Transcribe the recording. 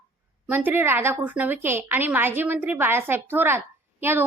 मंत्री राधाकृष्ण विखे आणि माजी मंत्री बाळासाहेब थोरात या.